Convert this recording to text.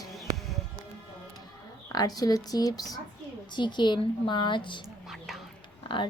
আর ছিল chips, chicken, মাছ আর।